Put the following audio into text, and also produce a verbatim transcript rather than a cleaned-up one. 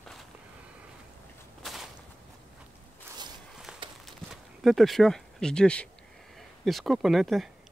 Это все здесь ископано, это.